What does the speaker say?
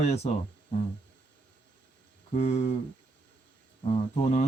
에서 그 돈은.